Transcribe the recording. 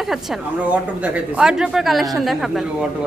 দেখাচ্ছেন? আমরা ওয়ার্ডরোব দেখাইতেছি। ওয়ার্ডরোবের কালেকশন দেখাবেন। ওয়ার্ডরোব।